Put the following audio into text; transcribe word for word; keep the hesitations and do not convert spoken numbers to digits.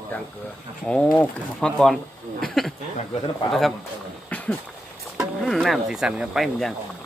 จางเกลือ โอ้ เกลือมาก่อน จางเกลือใส่น้ำปลา นะครับ อืมน้ำสีสันกันไปเหมือนยัง